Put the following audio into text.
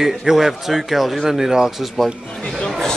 He'll have two cows. You don't need to ask this bloke.